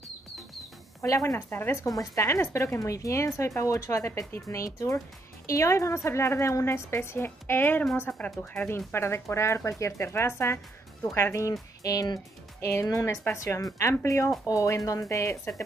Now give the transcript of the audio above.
Hola, buenas tardes, ¿cómo están? Espero que muy bien. Soy Pau Ochoa de Petit Nature y hoy vamos a hablar de una especie hermosa para tu jardín, para decorar cualquier terraza, tu jardín en un espacio amplio o en donde se te